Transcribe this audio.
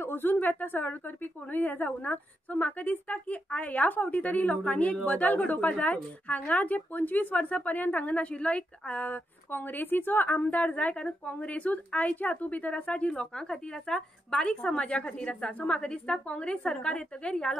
अजून व्यथा सरळ करपी कोणूय हें जावना. सो म्हाका दिसता की ह्या फावटी तरी लोकांनी एक बदल घडोवपा जाय. हांगा जे 25 वर्सां पर्यंत हांगा नाशिल्लो एक काँग्रेसीचो आमदार जाय, कारण काँग्रेसूच आयच्या हातूंत भितर आसा जी लोकां खातीर आसा, बारीक समाजा खातीर आसा. सो म्हाका दिसता काँग्रेस सरकार येतगीर ह्या.